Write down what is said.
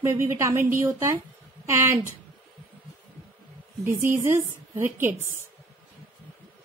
में भी vitamin D होता है। And diseases rickets.